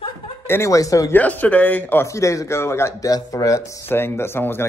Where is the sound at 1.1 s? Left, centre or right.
Left.